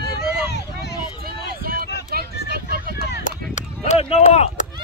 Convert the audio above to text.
Go, Noah!